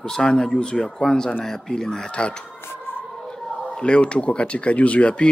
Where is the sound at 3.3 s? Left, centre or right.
Left.